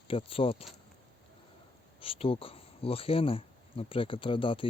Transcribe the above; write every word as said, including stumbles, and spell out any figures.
п'ятсот штук лохини, наприклад, треба дати.